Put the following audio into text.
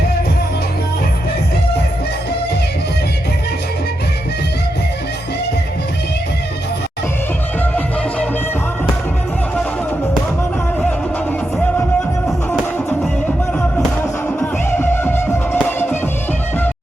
సామాజిక నేపథ్యంలో.